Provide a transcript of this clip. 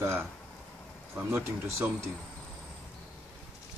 From nothing to something.